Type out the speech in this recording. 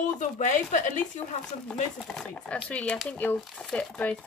All the way, but at least you'll have some most of the sweets. Sweetie, I think it'll fit both.